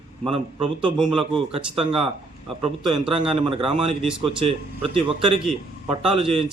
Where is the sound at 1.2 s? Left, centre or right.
Centre.